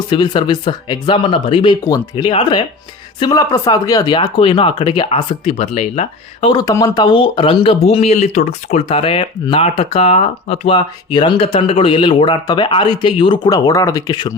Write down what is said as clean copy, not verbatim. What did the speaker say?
Civil service exam ಅನ್ನು ಬರೀಬೇಕು ಅಂತ ಹೇಳಿ. ಆದರೆ ಸಿಮ್ಲಾ ಪ್ರಸಾದ್ಗೆ ಅದು ಯಾಕೋ ಏನೋ ಆ ಕಡೆಗೆ ಆಸಕ್ತಿ ಬರಲೇ ಇಲ್ಲ. ಅವರು ತಮ್ಮಂತಾವು ರಂಗಭೂಮಿಯಲ್ಲಿ ತೊಡಗಿಸ್ಕೊಳ್ತಾರೆ. ನಾಟಕ ಅಥವಾ ಈ ರಂಗ ತಂಡಗಳು ಎಲ್ಲೆಲ್ಲಿ ಓಡಾಡ್ತವೆ, ಆ ರೀತಿಯಾಗಿ ಇವರು ಕೂಡ ಓಡಾಡೋದಕ್ಕೆ ಶುರು.